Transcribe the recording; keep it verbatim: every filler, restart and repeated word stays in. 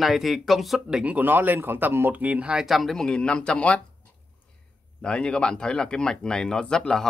Này thì công suất đỉnh của nó lên khoảng tầm một nghìn hai trăm đến một nghìn năm trăm oát. Đấy, như các bạn thấy là cái mạch này nó rất là hợp.